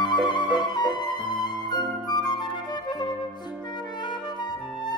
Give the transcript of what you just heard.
(no speech)